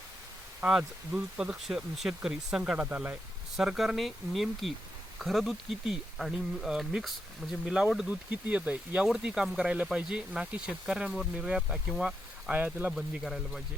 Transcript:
आज दूध उत्पादक शेतकरी संकटात आला आहे. सरकारने नेमकी खरं दूध किती आणि मिक्स म्हणजे मिलावट दूध किती येतं आहे यावरती काम करायला पाहिजे, ना की शेतकऱ्यांवर निर्यात किंवा आयातीला बंदी करायला पाहिजे.